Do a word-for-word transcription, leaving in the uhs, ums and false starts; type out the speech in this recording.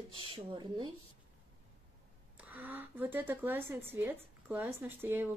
Черный. Вот это классный цвет. Классно, что я его